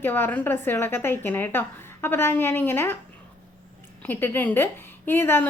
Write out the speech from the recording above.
മിക്കവാറും ഡ്രസ്സുകളൊക്കെ തയ്ക്കണേ കേട്ടോ. അപ്പോൾ അതാ ഞാനിങ്ങനെ ഇട്ടിട്ടുണ്ട്. ഇനി ഇതാ.